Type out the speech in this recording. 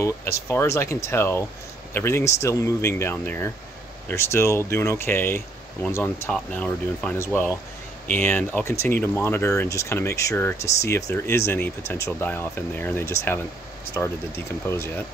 As far as I can tell, everything's still moving down there. They're still doing okay. The ones on top now are doing fine as well. And I'll continue to monitor and just kind of make sure to see if there is any potential die-off in there, and they just haven't started to decompose yet.